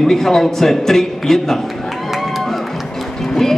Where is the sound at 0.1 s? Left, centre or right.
Centre.